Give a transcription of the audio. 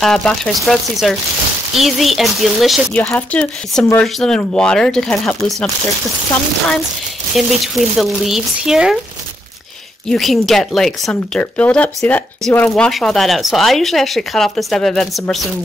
Bokchoi sprouts. These are easy and delicious. You have to submerge them in water to kind of help loosen up the dirt, because sometimes in between the leaves here, you can get like some dirt buildup. See that? You want to wash all that out. So I usually actually cut off the stem and then submerge it in